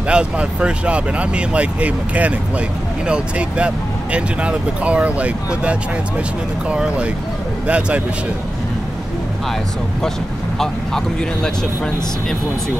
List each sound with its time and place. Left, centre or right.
0.1 s a man's voice: centre
10.6 s speech: centre